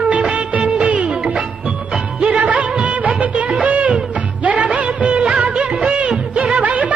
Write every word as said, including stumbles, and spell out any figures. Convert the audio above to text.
మేటింది, ఇరవైని వెతికింది, ఎరవేసి లాగింది, ఇరవై.